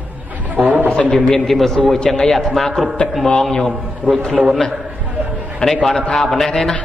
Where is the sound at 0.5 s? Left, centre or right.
Right.